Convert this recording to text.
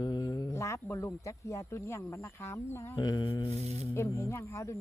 ลาบบ่ลงจักเฮีย ตุเนียงมันนะคำนะ เอ็มให้ยังหาดุ